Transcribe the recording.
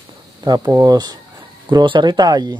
Tapos grocery tie.